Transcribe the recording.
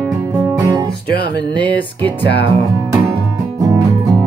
Strumming this guitar.